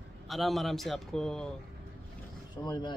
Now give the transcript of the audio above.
आराम आराम से आपको समझ में।